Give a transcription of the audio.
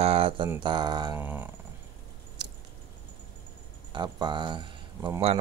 Tentang apa?